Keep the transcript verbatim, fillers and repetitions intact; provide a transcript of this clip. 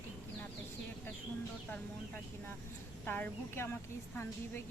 কিনা, সে একটা সুন্দর তার মনটা কিনা, তার বুকে আমাকে স্থান দিবে।